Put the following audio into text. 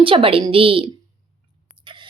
ఉంచబడింది.